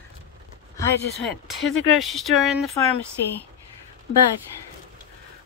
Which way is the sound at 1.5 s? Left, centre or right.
Centre.